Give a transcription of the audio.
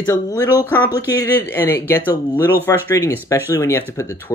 It's a little complicated and it gets a little frustrating, especially when you have to put the